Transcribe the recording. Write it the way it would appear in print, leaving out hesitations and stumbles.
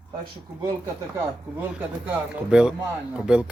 Так що кобилка така, нормальна. Кобилка.